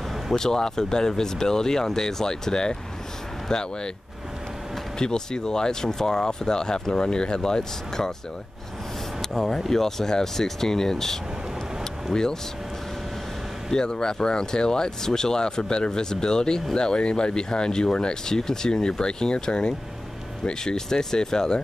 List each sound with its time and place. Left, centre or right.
0.3 s speech: centre
4.9 s speech: left
9.2 s speech: centre
11.8 s vehicle: left
13.7 s speech: left